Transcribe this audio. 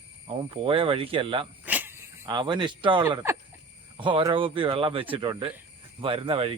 അവൻ പോയ വഴിക്കെല്ലാം അവന് ഇഷ്ടമുള്ളിടത്ത് ഓരോ കുപ്പി വെള്ളം വെച്ചിട്ടുണ്ട് വരുന്ന വഴി.